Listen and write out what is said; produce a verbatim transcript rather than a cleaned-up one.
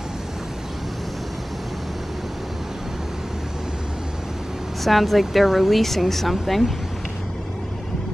Sounds like they're releasing something.